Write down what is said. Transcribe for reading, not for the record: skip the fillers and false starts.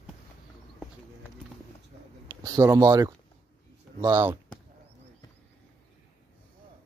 السلام عليكم، الله يعاون.